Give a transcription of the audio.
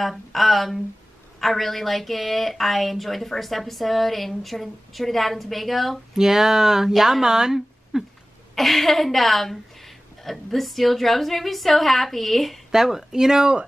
I really like it. I enjoyed the first episode in Trinidad and Tobago. Yeah, yeah, man. And the steel drums made me so happy. That, you know,